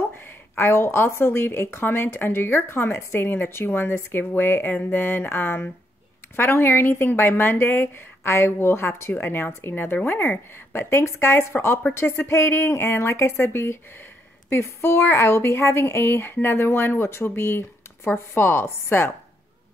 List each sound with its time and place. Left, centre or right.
0.1 s a woman's voice: left